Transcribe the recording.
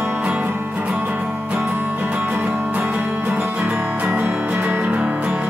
(no speech)